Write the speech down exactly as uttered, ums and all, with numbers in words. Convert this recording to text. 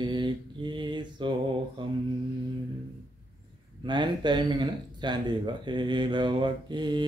കി Soham. Nine time ഇങ്ങനെ chant ചെയ്യുക. ഹേ ലവകി.